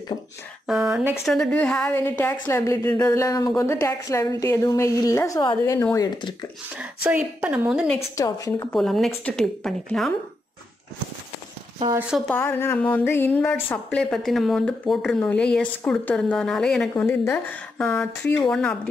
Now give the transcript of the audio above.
Next வந்து do have any tax லைபிலிட்டின்றதுல நமக்கு வந்து டேக்ஸ் லைபிலிட்டி எதுவுமே இல்லை. ஸோ அதுவே நோ எடுத்திருக்கு. ஸோ இப்போ நம்ம வந்து நெக்ஸ்ட் ஆப்ஷனுக்கு போகலாம். நெக்ஸ்ட் கிளிக் பண்ணிக்கலாம். ஸோ பாருங்கள், நம்ம வந்து இன்வெர்ட் சப்ளை பற்றி நம்ம வந்து போட்டிருந்தோம் இல்லையா, எஸ் கொடுத்துருந்ததுனால எனக்கு வந்து இந்த 31 அப்படி.